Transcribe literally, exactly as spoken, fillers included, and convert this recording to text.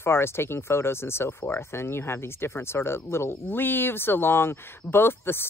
Far as taking photos and so forth. And you have these different sort of little leaves along both the